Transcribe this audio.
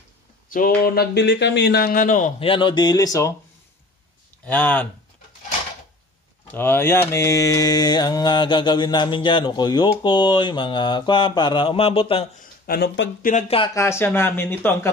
So, nagbili kami ng ano, yan oh, dilis oh. Ayan. So, ayan, eh, ang gagawin namin dyan, ukoy-ukoy, mga kwa, para umabot ang, ano, pag pinagkakasya namin, ito ang